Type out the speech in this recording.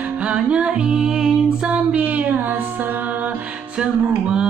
Hanya insan biasa, semua.